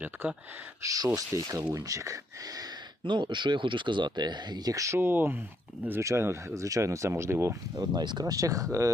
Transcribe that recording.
Рядка, шостий кавунчик. Ну, що я хочу сказати, якщо, звичайно, це, можливо, одна із кращих.